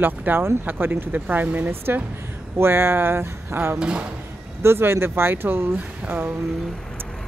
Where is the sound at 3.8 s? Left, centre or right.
Centre.